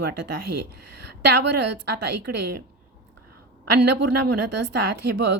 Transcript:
वाटत आहे. त्यावरच आता इकडे अन्नपूर्णा म्हणत असतात, हे बघ.